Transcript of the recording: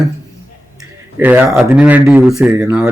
അതിനുവേണ്ടി യൂസ് ചെയ്യുന്നത്.